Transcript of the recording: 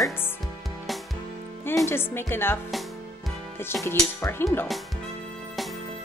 And just make enough that you could use for a handle.